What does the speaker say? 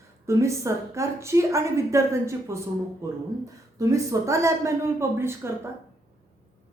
तुम्ही सरकारची आणि विद्यार्थ्यांची फसवणूक करून तुम्ही स्वतः lab manual publish करता.